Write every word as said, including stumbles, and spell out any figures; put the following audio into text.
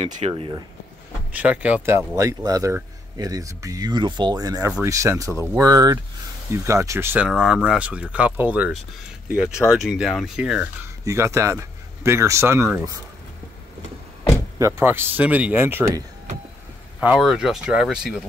Interior. Check out that light leather. It is beautiful in every sense of the word. You've got your center armrest with your cup holders. You got charging down here. You got that bigger sunroof. You got proximity entry. Power adjust driver's seat with